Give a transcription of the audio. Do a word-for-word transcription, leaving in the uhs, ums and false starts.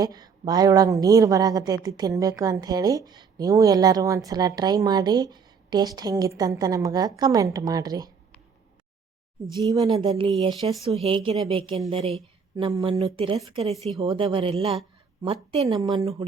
ಬಾಯೊಳಗೆ ನೀರು ಬರಾಕತ್ತೈತಿ ತಿನ್ನಬೇಕು ಅಂಥೇಳಿ. ನೀವು ಎಲ್ಲರೂ ಒಂದು ಸಲ ಟ್ರೈ ಮಾಡಿ ಟೇಸ್ಟ್ ಹೆಂಗಿತ್ತಂತ ನಮಗೆ ಕಮೆಂಟ್ ಮಾಡಿರಿ. ಜೀವನದಲ್ಲಿ ಯಶಸ್ಸು ಹೇಗಿರಬೇಕೆಂದರೆ ನಮ್ಮನ್ನು ತಿರಸ್ಕರಿಸಿ ಹೋದವರೆಲ್ಲ ಮತ್ತೆ ನಮ್ಮನ್ನು.